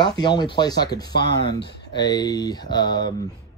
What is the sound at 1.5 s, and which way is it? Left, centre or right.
Speech, left.